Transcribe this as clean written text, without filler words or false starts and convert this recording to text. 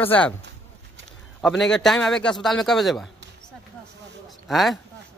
साहब, अपने के टाइम आवे के अस्पताल में कब बजे बा? आय?